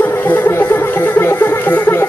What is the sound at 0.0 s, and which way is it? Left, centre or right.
Music, left.